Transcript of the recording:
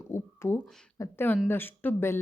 ಉಪ್ಪು ಮತ್ತು ಒಂದಷ್ಟು ಬೆಲ್ಲ.